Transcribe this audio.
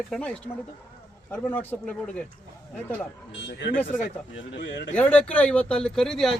ಎಕರೆನ ಎಷ್ಟು ಮಾಡಿದ್ದು urban water supply ಬೋರ್ಡ್ಗೆ ಆಯ್ತಲ್ಲ? ನಿಮ್ಮ ಹೆಸ್ರಿಗೆ ಆಯ್ತಾ? 2 ಎಕರೆ ಇವತ್ತು ಅಲ್ಲಿ ಖರೀದಿ.